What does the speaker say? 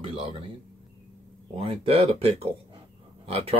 Be logging in. Well, ain't that a pickle? I